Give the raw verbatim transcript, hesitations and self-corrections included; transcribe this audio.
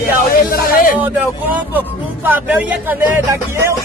Alguém tá na moda, eu compro um papel e a caneta que eu.